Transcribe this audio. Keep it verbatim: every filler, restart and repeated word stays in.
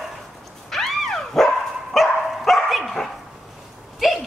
Dig! Dig!